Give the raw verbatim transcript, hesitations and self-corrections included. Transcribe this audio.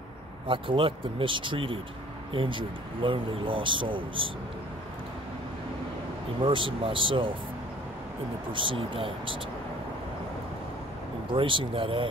I collect the mistreated, injured, lonely, lost souls, immersing myself in the perceived angst, embracing that angst.